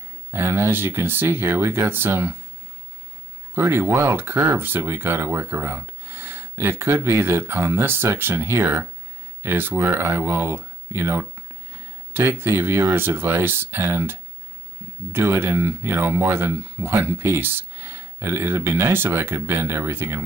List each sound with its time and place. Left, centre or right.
0.3 s speech: right
3.5 s speech: right
9.4 s speech: right
9.9 s speech: right
10.9 s speech: right
12.9 s speech: right
15.3 s speech: right
16.1 s speech: right
19.3 s speech: right